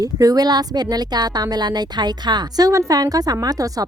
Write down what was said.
หรือเวลา 11 นาฬิกาตามเวลาในไทยค่ะ ซึ่งแฟนๆก็สามารถตรวจสอบ